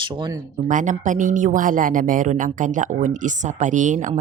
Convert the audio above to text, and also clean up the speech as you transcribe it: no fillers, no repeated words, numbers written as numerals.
Man ang paniniwala na meron ang kanlaon, isa pa rin ang